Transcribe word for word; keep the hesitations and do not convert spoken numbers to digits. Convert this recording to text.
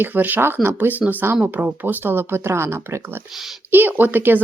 Віршах написано саме про апостола Петра, наприклад. І отаке.